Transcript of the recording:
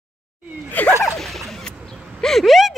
მიდი.